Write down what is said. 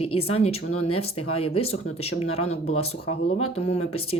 І за ніч воно не встигає висохнути, щоб на ранок була суха голова, тому ми постійно.